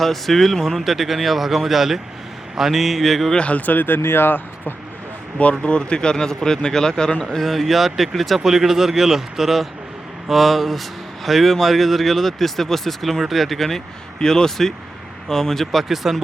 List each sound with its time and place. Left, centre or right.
0.0 s speech: centre
3.3 s speech: left
5.4 s speech: centre